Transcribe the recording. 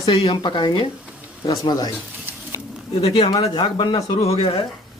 ऐसे ही हम पकाएंगे रसमलाई। ये देखिए हमारा झाग बनना शुरू हो गया है।